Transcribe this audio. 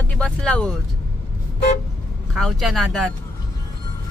ती बसलावच खावच्या नादात.